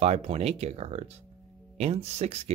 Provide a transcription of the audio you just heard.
5.8 GHz, and 6